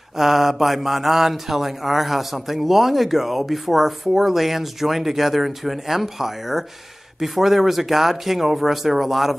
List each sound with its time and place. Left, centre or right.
0.2 s speech: centre